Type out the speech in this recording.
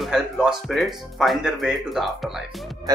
To help lost spirits find their way to the afterlife.